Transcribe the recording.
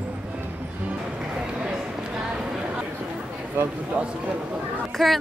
Currently.